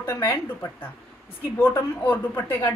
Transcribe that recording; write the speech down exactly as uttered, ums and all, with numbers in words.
Bottom and दुपट्टा, इसकी bottom और दुपट्टे का।